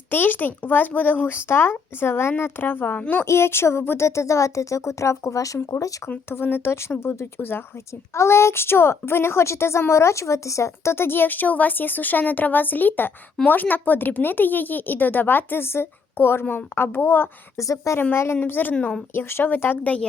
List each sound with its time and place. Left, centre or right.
0.1 s speech: left
1.4 s speech: left
3.2 s speech: left
6.3 s speech: left
8.1 s a woman's voice: left
10.9 s speech: left
17.6 s a woman's voice: left
18.1 s a woman's voice: left
18.3 s speech: left
19.1 s speech: left